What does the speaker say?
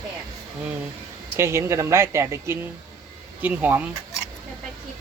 แตก แค่เห็นก็น้ำลายแตกได้กิน กินหอม แต่ไปคิด